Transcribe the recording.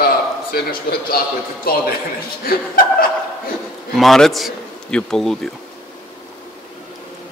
Srednje škole tako ti to deneš. Marec je poludio.